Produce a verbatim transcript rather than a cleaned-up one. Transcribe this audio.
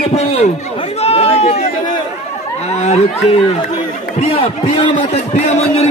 প্রভু। আর হচ্ছে প্রিয়া, প্রিয়া মাতা, প্রিয়া মঞ্জুরি।